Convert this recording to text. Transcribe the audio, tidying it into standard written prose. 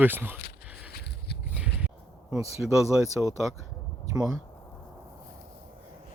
Виснув. От сліда зайця отак. Тьма.